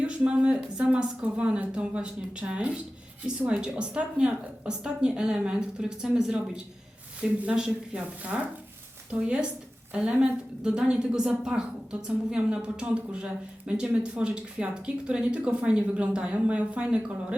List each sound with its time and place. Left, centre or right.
0.0 s a woman's voice: centre